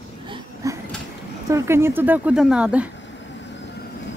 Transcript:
Только не туда, куда надо.